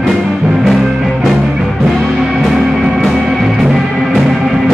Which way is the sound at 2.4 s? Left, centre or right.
Centre.